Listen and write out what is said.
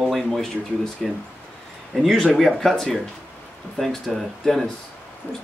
Pulling moisture through the skin. And usually we have cuts here, but thanks to Dennis, there's